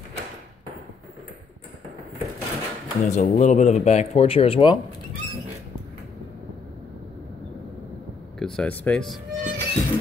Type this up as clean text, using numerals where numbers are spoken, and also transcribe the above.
And there's a little bit of a back porch here as well. Good size space.